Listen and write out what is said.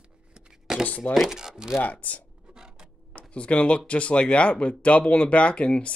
Just like that. So it's going to look just like that with double in the back and